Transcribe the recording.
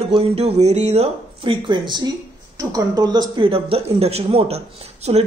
Going to vary the frequency to control the speed of the induction motor. So let